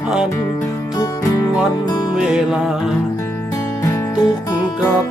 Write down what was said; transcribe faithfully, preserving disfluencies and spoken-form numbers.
พันทุกวันเวลา ทุกกับ